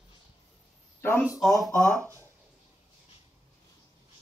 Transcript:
Terms of a